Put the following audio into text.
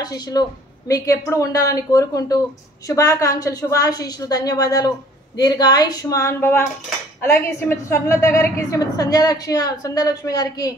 ఆశీస్సులు మీకు ఎప్పుడు ఉండాలని కోరుకుంటూ శుభాకాంక్షలు, శుభాశీస్సులు, ధన్యవాదాలు. దీర్ఘాయుష్మాన్ భవ. అలాగే శ్రీమతి స్వర్ణలత గారికి, శ్రీమతి సంధ్యాలక్ష్మి గారికి.